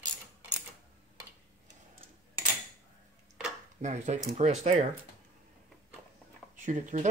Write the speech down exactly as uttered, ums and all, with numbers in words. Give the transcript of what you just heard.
Now you take compressed air, shoot it through there.